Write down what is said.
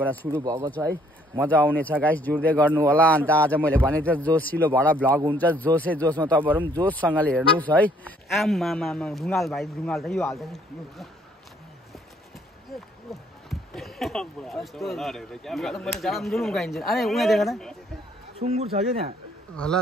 सुरु भएको छ है, मजा आउनेछ गाइस, जुड्दै गर्नु होला। अन्त आज मैले भनेको थिएँ जोसिलो भएर भ्लग हुन्छ, जोसै जोसमा तपाईँहरू पनि जोससँगले हेर्नुहोस् है। आमामामा ढुङ्गाल भाइ, ढुङ्गाल त यो हाल्छ कस्तो जुलुम गाइन्छ। अरे उहाँ देख न, सुँगुर छ कि त्यहाँ।